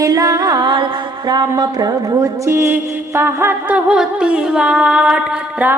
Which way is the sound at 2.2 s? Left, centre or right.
Right.